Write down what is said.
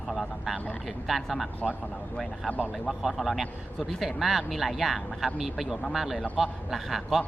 ของเราต่างๆ รวมถึงการสมัครคอร์สของเราด้วยนะครับ บอกเลยว่าคอร์สของเราเนี่ยสุดพิเศษมากมีหลายอย่างนะครับ มีประโยชน์มากๆเลย แล้วก็ราคาก็